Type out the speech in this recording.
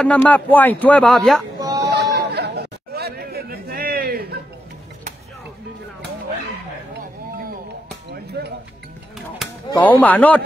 နမ point 12 ပါဗျ။ ကောင်းပါနော်။